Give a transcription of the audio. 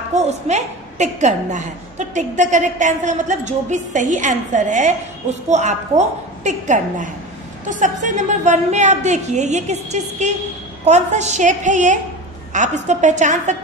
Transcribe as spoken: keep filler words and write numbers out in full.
आपको उसमें टिक करना है। तो tick the correct answer का मतलब जो भी सही आंसर है उसको आपको टिक करना है। तो सबसे नंबर वन में आप देखिए ये किस चीज की कौन सा शेप है, ये आप इसको पहचान सकते।